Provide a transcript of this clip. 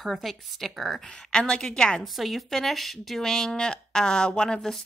Perfect sticker. And like, again, so you finish doing one of the